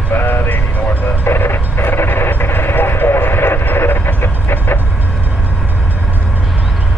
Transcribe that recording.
580 north up.